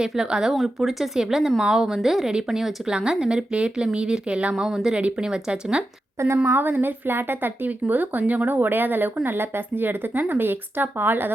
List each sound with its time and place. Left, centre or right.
0.0 s speech: centre
4.5 s speech: centre
4.9 s speech: right
6.3 s speech: right
7.7 s speech: right